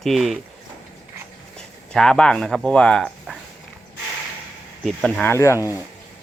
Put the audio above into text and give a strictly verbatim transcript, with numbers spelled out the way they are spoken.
ที่ ช้าบ้างนะครับ เพราะว่า ติดปัญหาเรื่อง